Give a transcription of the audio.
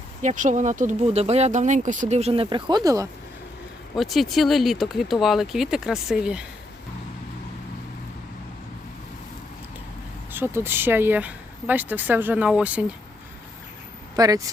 Якщо вона тут буде, бо я давненько сюди вже не приходила. Оці ціле літо квітували, квіти красиві. Що тут ще є? Бачите, все вже на осінь. Перед.